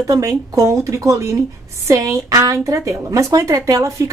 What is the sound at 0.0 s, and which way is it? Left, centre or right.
Speech, right.